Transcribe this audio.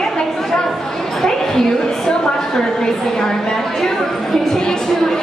Ladies and gentlemen, thank you so much for gracing our event. Do continue to